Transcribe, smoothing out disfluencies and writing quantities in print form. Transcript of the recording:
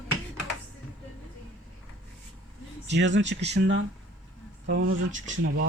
Cihazın çıkışından kavanozun çıkışına bağlı.